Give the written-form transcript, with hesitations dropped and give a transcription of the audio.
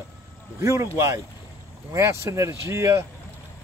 do Rio Uruguai, com essa energia.